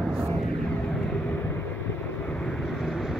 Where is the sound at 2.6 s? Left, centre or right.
Centre.